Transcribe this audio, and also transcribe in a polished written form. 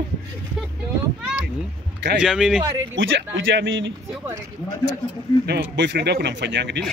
No. Kai. Hujaamini? Ujaamini? No, boyfriend wako unamfanyianga nini?